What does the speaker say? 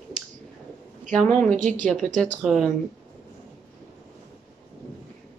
Clairement, on me dit qu'il y a peut-être.